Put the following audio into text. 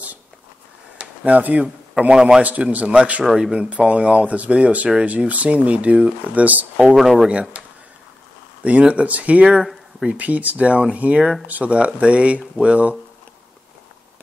Now, if you are one of my students in lecture or you've been following along with this video series, you've seen me do this over and over again. The unit that's here repeats down here so that they will